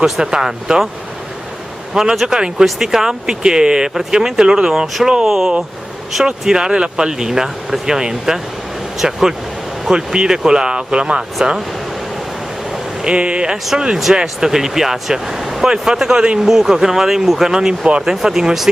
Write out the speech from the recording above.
Costa tanto. Vanno a giocare in questi campi che praticamente loro devono solo tirare la pallina, praticamente, cioè colpire con la mazza, no? E è solo il gesto che gli piace. Poi il fatto che vada in buca o che non vada in buca non importa. Infatti in questi